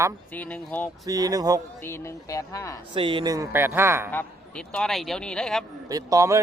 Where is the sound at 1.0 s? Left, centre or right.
Centre.